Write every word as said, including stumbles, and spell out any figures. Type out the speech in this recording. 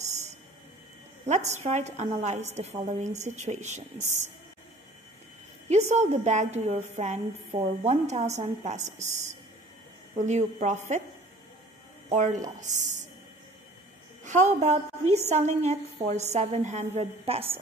Let's try to analyze the following situations. You sell the bag to your friend for one thousand pesos. Will you profit or loss? How about reselling it for seven hundred pesos?